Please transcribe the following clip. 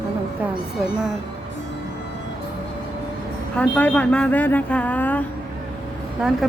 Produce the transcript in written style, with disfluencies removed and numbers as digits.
ร้านต่างๆสวยมาก ผ่านไปผ่านมาแวะนะคะ ร้านกา